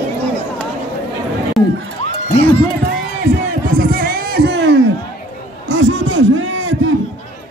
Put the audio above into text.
Ajuda aí, gente! Essa gente! Ajuda a gente!